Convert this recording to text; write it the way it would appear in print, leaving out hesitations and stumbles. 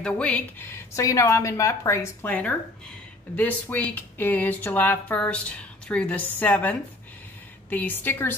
The week. So you know I'm in my PraisePlanner. This week is July 1st through the 7th. The stickers